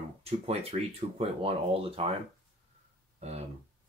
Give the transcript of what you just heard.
2.3, 2.1 all the time.